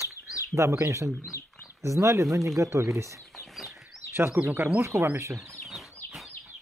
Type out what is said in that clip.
Да, мы, конечно, знали, но не готовились. Сейчас купим кормушку вам еще.